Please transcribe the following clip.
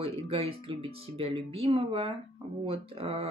Эгоист любит себя любимого. Вот.